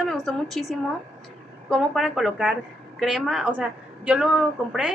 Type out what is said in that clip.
Me gustó muchísimo como para colocar crema, o sea, yo lo compré.